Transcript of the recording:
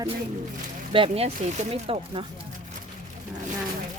นิ่มแบบเนี้ยสีจะไม่ตกเนาะ นา